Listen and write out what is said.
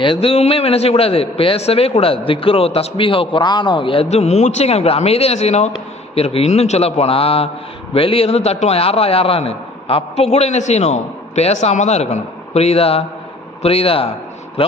எதுவுமே என்ன செய்யக்கூடாது, பேசவே கூடாது. திக்ரோ தஸ்பீஹோ குரானோ எது மூச்சே காமிக்கூடாது. அமைதியாக என்ன செய்யணும் இருக்கும். இன்னும் சொல்ல போனால் வெளியே இருந்து தட்டுவான், யாரா யாரான்னு, அப்போ கூட என்ன செய்யணும், பேசாமல் தான் இருக்கணும். புரியுதா? புரியுதா?